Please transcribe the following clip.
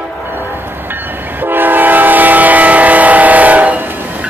(no speech)